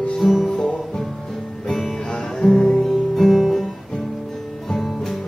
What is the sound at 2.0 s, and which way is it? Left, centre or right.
Music, centre.